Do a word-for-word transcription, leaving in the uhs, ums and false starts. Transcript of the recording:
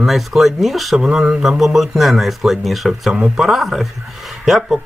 Найскладніше, воно, мабуть, не найскладніше в цьому параграфі. Я.